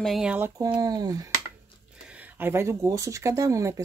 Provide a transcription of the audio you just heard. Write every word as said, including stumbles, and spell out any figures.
Também ela com... Aí vai do gosto de cada um, né, pessoal?